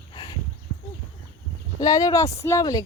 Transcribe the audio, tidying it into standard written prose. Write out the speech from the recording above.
എല്ലാവരോടും അസ്സലാമു അലൈക്കും.